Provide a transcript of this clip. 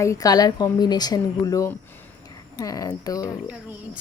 এই কালার কম্বিনেশানগুলো। হ্যাঁ, তো।